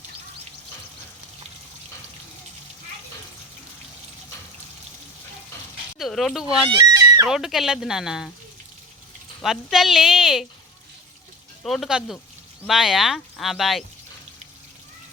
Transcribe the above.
రోడ్డుకు పోవద్దు, రోడ్డుకి వెళ్ళొద్దు నాన్న, వద్దల్లి, రోడ్డుకు వద్దు. బాయా? బాయ్.